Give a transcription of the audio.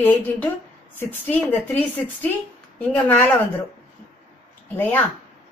8 into 60. இந்த 360 இங்கே மேலே வந்துடும் இல்லையா?